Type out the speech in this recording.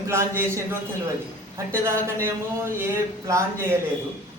Plan చేసిండ్రో తెలియదు. కట్టేదాకానేమో ఏ plan చేయలేదు.